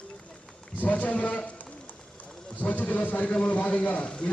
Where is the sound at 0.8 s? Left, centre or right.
Left.